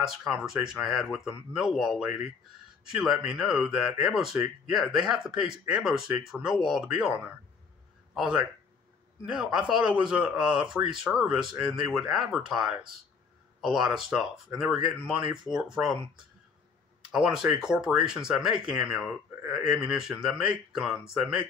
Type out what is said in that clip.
Last conversation I had with the Millwall lady, she let me know that AmmoSeek, yeah, they have to pay AmmoSeek for Millwall to be on there. I was like, no, I thought it was a free service and they would advertise a lot of stuff. And they were getting money from, I want to say, corporations that make ammunition, that make guns, that make